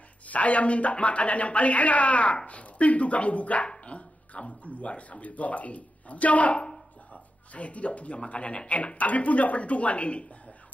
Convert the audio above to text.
Saya minta makanan yang paling enak. Pintu kamu buka. Kamu keluar sambil bawa ini. Jawab. Saya tidak punya makanan yang enak, tapi punya pentungan ini.